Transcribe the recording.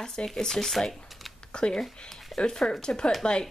Plastic is just like clear. It was to put like